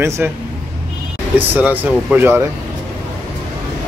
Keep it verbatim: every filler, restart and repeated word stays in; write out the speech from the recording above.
है। इस तरह से ऊपर जा रहे हैं।